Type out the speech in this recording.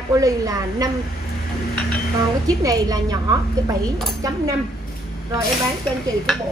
Poly là 5, còn cái chiếc này là nhỏ cái 7.5. Rồi em bán cho anh chị cái bộ.